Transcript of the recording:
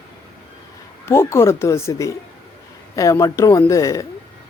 போக்குவரத்து வசதி மற்றும் வந்து.